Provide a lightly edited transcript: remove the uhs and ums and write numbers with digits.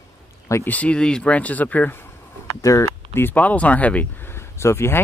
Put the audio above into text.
Like, you see these branches up here? These bottles aren't heavy. So if you hang